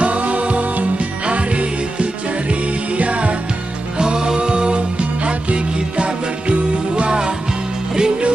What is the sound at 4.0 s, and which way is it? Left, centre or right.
Music, right.